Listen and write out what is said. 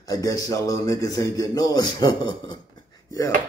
I guess y'all little niggas ain't getting ours. Yeah.